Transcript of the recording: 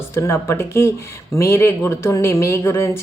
వస్తున్నప్పటికీ మీరే గుర్తుండి మీ గురించి.